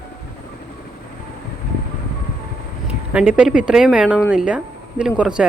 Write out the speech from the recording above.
അണ്ടിപ്പരിപ്പ് ഇത്രയും വേണമെന്നില്ല, ഇതിലും കുറച്ച്.